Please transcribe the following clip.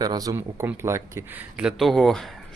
Разом у комплекті. Для того,